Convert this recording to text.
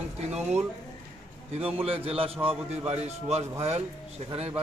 তৃণমূলের জেলা সভাপতির বাড়ি সুভাষ ভায়াল, সেখানেই।